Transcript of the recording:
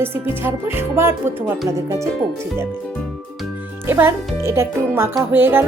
Recipe ছাড়বো সবার প্রথম আপনাদের কাছে পৌঁছে যাবে। এবার এটা একটু মাখা হয়ে গেল।